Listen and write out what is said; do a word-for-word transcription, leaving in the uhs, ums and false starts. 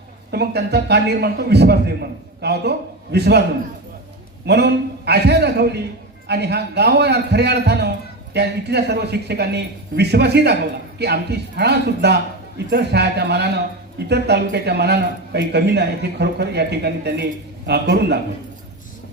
तर मग त्यांचा का निर्माण होतो? विश्वास निर्माण होतो. का होतो? विश्वास निर्माण होतो. म्हणून आशा दाखवली आणि हा गाव खऱ्या अर्थानं त्या इथल्या सर्व शिक्षकांनी विश्वासही दाखवला की आमची शाळासुद्धा इतर शाळाच्या मानानं, इतर तालुक्याच्या मानानं काही कमी नाही, हे खरोखर या ठिकाणी त्यांनी अ, करून दाखवलं.